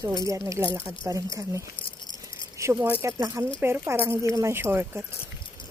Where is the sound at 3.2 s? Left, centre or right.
Right.